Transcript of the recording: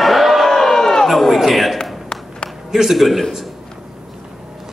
No, we can't. Here's the good news.